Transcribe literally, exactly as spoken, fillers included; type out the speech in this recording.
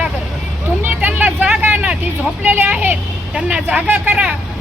तुम्ही त्यांना जागा आणा, ती झोपलेले आहेत, त्यांना जागा करा.